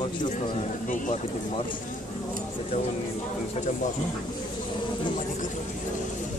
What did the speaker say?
Acces la două pape de marș, făceam marș. Numai decât.